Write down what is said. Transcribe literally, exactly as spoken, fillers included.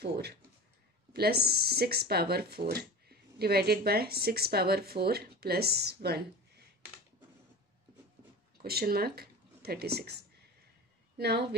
Four plus six power four divided by six power four plus one question mark thirty six. Now.